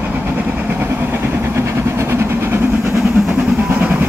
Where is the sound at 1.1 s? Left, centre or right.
Right.